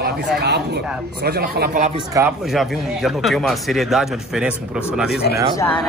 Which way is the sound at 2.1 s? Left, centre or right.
Centre.